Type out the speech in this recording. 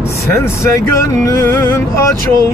Sense gönlün aç.